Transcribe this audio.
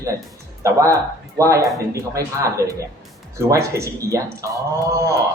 เลย แต่ว่าไหว้อันหนึ่งที่เขาไม่พลาดเลยเนี่ย คือไหว้ไฉสิงเอี๊ยะ อ๋อ